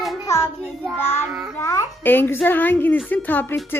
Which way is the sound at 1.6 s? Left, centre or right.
Left.